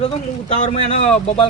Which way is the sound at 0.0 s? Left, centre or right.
Centre.